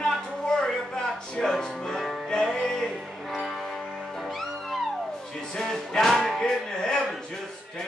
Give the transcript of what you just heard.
Not to worry about Judgment Day. She says, dying to get into heaven just